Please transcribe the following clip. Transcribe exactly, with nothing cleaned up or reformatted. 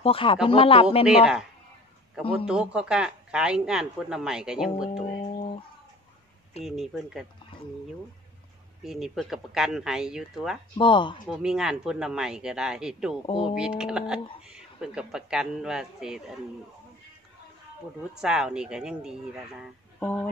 พ่อค้าเพิ่นมารับแม่นบ่ ก็บ่ตกเขาก็ขายงานผลไม้ก็ยังบ่ตก โอ้ ปีนี้เพิ่นก็มีอยู่ ปีนี้เพิ่นก็ประกันให้อยู่ตัว บ่ บ่มีงานผลไม้ก็ได้ดูโควิดก็ได้เพิ่นก็ประกันว่าสิอันบ่รุดเช้านี่ก็ยังดีแล้วนะ โอ้